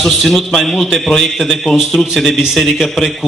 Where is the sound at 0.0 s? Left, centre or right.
Centre.